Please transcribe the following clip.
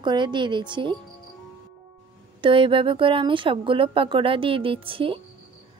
করে দিয়ে দিচ্ছি। তো এইভাবে করে আমি সবগুলো পাকোড়া দিয়ে দিচ্ছি।